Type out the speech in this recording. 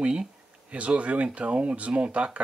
Ruim, resolveu então desmontar a